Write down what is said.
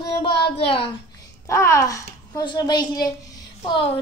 Ah, o să băicile. Oh.